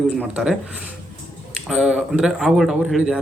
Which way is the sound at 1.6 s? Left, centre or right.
Centre.